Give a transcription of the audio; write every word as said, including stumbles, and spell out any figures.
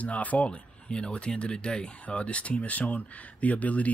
Not falling. You know, at the end of the day, uh, this team has shown the ability.